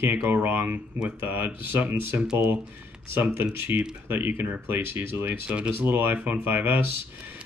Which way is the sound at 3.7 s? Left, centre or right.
Right.